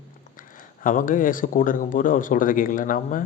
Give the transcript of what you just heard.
அவங்க இயேசு கூட இருக்கும்போது அவர் சொல்கிறத கேட்கல. நம்ம.